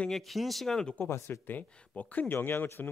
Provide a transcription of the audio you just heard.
긴 시간을 놓고 봤을 때 뭐 큰 영향을 주는.